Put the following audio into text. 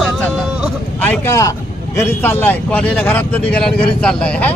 चालला. ऐका, घरी चाललाय, कॉलेजला घरात निघाला आणि घरी चाललाय हा?